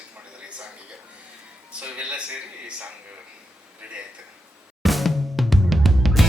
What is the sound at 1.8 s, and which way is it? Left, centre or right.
Speech, right.